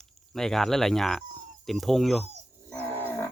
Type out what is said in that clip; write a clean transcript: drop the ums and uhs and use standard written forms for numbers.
ในการเลยหลายหญ้าเต็มทงอยู่